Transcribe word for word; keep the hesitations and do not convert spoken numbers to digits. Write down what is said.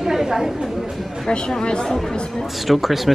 Restaurant where it's still Christmas. Still Christmas.